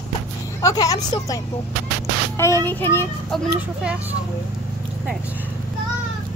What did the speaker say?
Okay, I'm still thankful. Hey, Amy, can you open this real fast? Thanks.